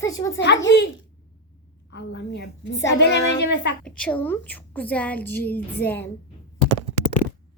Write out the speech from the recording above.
Saçımı tarayayım. Hadi. Allah'ım ya. Tamam. Ebelemece mesak. Açalım. Çok güzel cildim.